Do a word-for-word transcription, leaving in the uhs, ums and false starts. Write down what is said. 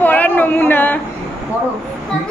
পড়ার নমুনা। বড়।